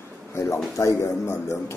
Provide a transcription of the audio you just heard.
係留低嘅，咁啊兩。